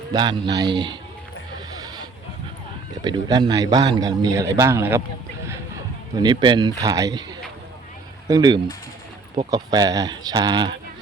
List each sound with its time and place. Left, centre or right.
0.1 s speech: centre
1.7 s a sound: centre
3.0 s speech: centre
6.1 s speech: centre
8.3 s speech: centre